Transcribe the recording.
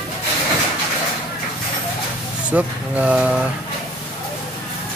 Xước.